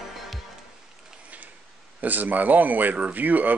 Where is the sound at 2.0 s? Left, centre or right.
Right.